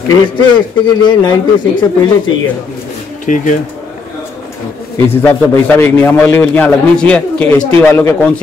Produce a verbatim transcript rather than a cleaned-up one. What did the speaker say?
S C S T के लिए छियानवे से पहले चाहिए था। ठीक है। इस हिसाब से भाई साहब एक नियमावली यहाँ लगनी चाहिए कि एस टी वालों के कौन सी।